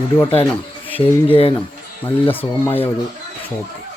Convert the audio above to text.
മുടി വെട്ടാനും ഷേവിങ് ചെയ്യാനും നല്ല സുഖമായ ഒരു ഷോപ്പ്.